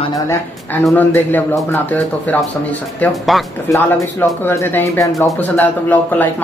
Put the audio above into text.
आने वाले हैं एंड उन्होंने देख लिया ब्लॉग बनाते हुए, तो फिर आप समझ सकते हो। तो फिलहाल अब इस ब्लॉग को कर देते हैं यहीं पे। एंड ब्लॉग पसंद आया तो ब्लॉग को लाइक।